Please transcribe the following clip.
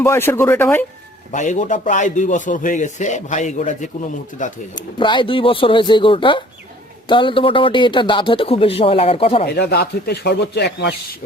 বয়সের গরু এটা ভাই? ভাই এগোটা প্রায় 2 বছর হয়ে গেছে ভাই, এগোটা যে কোনো মুহূর্তে দাঁত হয়ে যাবে। প্রায় 2 বছর হয়েছে এই গরুটা, তাহলে তো মোটামুটি এটা দাঁত হইতে খুব বেশি সময় লাগার কথা না। এটা দাঁত হইতে সর্বোচ্চ 1 মাস।